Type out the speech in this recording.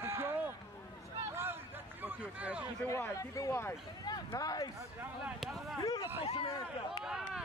Control. Go to it, Samantha. Keep it wide. Keep it wide. Nice. Beautiful, Samantha.